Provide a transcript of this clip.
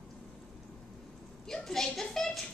You played the fetch.